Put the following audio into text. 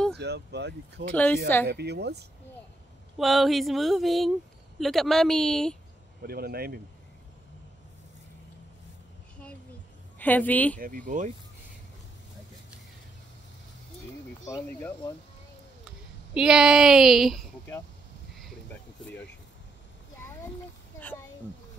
Good job, bud. You caught Closer. See how heavy it was? Yeah. Whoa, he's moving. Look at mommy. What do you want to name him? Heavy. Heavy. Heavy boy. Okay. See, we finally got one. Yay. Get the hook out. Put him back into the ocean. Yeah, I want to.